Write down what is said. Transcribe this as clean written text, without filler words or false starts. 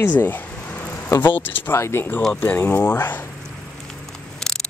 The voltage probably didn't go up anymore.